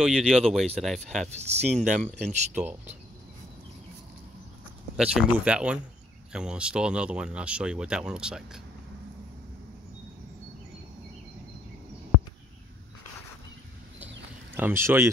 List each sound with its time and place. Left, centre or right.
0.0 s speech: centre
1.4 s speech: right
2.2 s speech: centre
4.9 s speech: centre
13.9 s a sound: centre